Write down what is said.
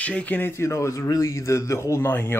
Shaking it, you know, is really the whole nine yards.